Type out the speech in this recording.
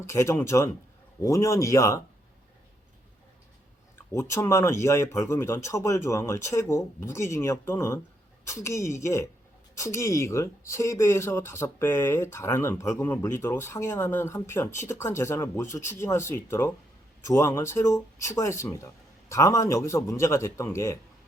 개정 전 5년 이하 5천만 원 이하의 벌금이던 처벌 조항을 최고 무기징역 또는 투기이익을 3배에서 5배에 달하는 벌금을 물리도록 상향하는 한편 취득한 재산을 몰수 추징할 수 있도록 조항을 새로 추가했습니다. 다만 여기서 문제가 됐던 게,